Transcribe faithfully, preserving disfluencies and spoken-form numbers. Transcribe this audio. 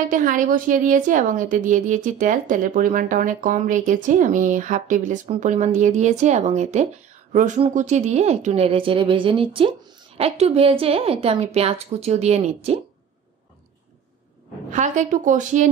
একটা হাঁড়ি বসিয়ে দিয়েছি এবং এতে দিয়ে দিয়েছি তেল। তেলের পরিমাণটা অনেক কম রেখেছি, আমি half table spoon পরিমাণ দিয়ে দিয়েছি এবং এতে রসুন কুচি দিয়ে একটু নেড়ে চেড়ে ভেজে নিচ্ছি। একটু ভেজে এতে আমি পেঁয়াজ কুচিও দিয়ে নিচ্ছি। হালকা একটু কষিয়ে।